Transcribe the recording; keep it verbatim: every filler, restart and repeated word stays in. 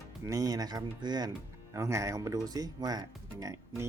นี่นะครับเพื่อนๆเอาหงายออกมาดูซิว่ายังไงนี่